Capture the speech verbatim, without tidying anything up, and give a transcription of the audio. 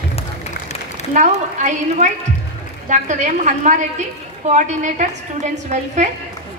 Now I invite Doctor M. Hanmareddy, Coordinator, Students Welfare.